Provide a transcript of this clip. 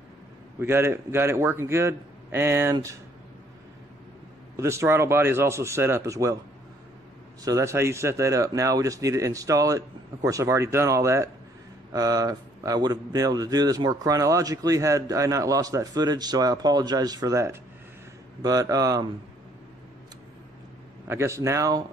We got it working good, and this throttle body is also set up as well. So that's how you set that up. Now we just need to install it. Of course, I've already done all that. I would have been able to do this more chronologically had I not lost that footage, so I apologize for that. But I guess now